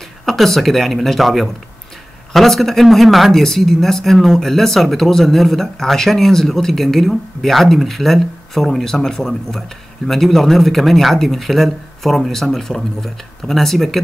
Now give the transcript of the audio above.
قصة كده يعني مالناش دعوه بيها برضه. خلاص كده. المهم عندي يا سيدي الناس انه ال lesser petrosal nerve ده عشان ينزل ال otic ganglion بيعدي من خلال foramen يسمى ال foramen ovale. ال mandibular nerve كمان يعدي من خلال foramen يسمى ال foramen ovale. طب أنا هسيبك كده.